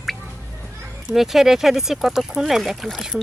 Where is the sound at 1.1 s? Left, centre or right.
Centre.